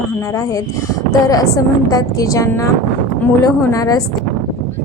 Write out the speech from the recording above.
पाहणार आहेत. तर असं म्हणतात की ज्यांना मुलं होणार असते.